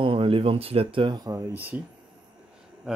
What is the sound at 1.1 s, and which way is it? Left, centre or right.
Speech, right.